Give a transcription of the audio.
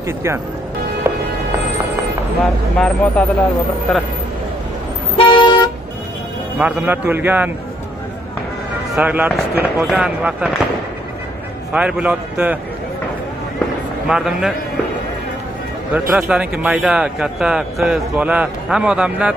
Ketgan. Marmi otadilar va bir taraf mardumlar to'lgan, saraklarni usti to'lib qolgan vaqtda fayr bo'lyapti. Mardumni bir turasizlaringki, mayda, katta, qiz, bola, hamma odamlar.